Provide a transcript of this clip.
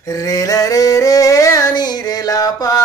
రేల రే రే అని రేలా.